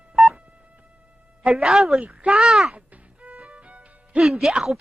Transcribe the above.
Hello, Richard! Hindi ako